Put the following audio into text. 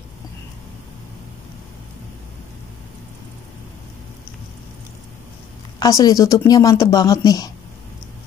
Asli tutupnya mantep banget nih.